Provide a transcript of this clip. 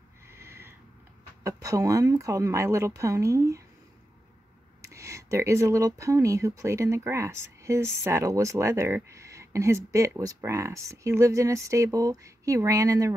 A poem called My Little Pony. There is a little pony who played in the grass. His saddle was leather and his bit was brass. He lived in a stable. He ran in the